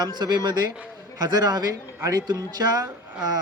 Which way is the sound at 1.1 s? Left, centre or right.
Right.